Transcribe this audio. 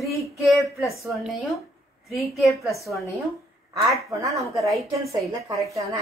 3k plus 1ஐயும் 3k plus 1ஐயும் add பண்ணால் நமக்கு right hand சைடில் கரெக்டான.